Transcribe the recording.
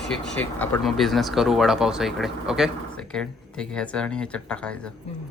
शेक शेक. आपण मग बिझनेस करू वडापावचा इकडे. ओके, सेकंड ते घ्यायचं आणि ह्याच्यात टाकायचं.